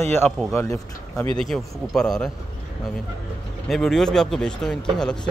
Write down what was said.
ये अप होगा लिफ्ट। अब ये देखिए ऊपर आ रहा है। अभी मैं वीडियोस भी आपको भेजता हूँ इनकी अलग से।